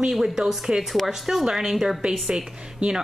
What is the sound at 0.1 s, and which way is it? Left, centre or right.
A woman's voice, centre.